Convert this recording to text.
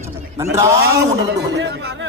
நன்றாக உணர்ந்து கொள்ளுங்கள்.